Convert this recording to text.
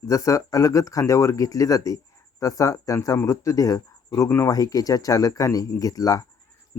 जसं अलगद खांद्यावर घेतले जाते तसा त्यांचा मृतदेह रुग्णवाहिकेच्या चालकाने घेतला.